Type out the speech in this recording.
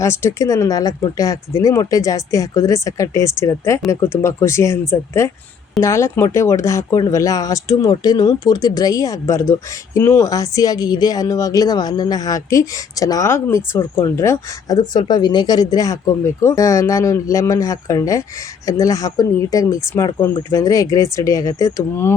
ಅಷ್ಟಕ್ಕೆ ನಾನು 4 ಮೊಟ್ಟೆ ಹಾಕ್ತಿದ್ದೀನಿ. ಮೊಟ್ಟೆ ಜಾಸ್ತಿ ಹಾಕಿದ್ರೆ ಸಖತ್ ಟೇಸ್ಟ್ ಇರುತ್ತೆ, ತಿನ್ನೋಕ್ಕೂ ತುಂಬ ಖುಷಿ ಅನಿಸುತ್ತೆ. 4 ಮೊಟ್ಟೆ ಒಡೆದು ಹಾಕ್ಕೊಂಡ್ವಲ್ಲ, ಅಷ್ಟು ಮೊಟ್ಟೆನೂ ಪೂರ್ತಿ ಡ್ರೈ ಆಗಬಾರ್ದು. ಇನ್ನೂ ಹಸಿಯಾಗಿ ಇದೆ ಅನ್ನುವಾಗಲೇ ನಾವು ಅನ್ನನ ಹಾಕಿ ಚೆನ್ನಾಗಿ ಮಿಕ್ಸ್ ಹೊಡ್ಕೊಂಡ್ರೆ, ಅದಕ್ಕೆ ಸ್ವಲ್ಪ ವಿನೆಗರ್ ಇದ್ದರೆ ಹಾಕ್ಕೊಬೇಕು. ನಾನು ಲೆಮನ್ ಹಾಕ್ಕೊಂಡೆ. ಅದನ್ನೆಲ್ಲ ಹಾಕೊಂಡು ನೀಟಾಗಿ ಮಿಕ್ಸ್ ಮಾಡ್ಕೊಂಡ್ಬಿಟ್ವಿ ಅಂದರೆ egg rice ready ಆಗುತ್ತೆ. ತುಂಬ.